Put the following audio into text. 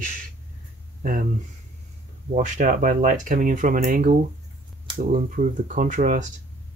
Washed out by light coming in from an angle, so it will improve the contrast.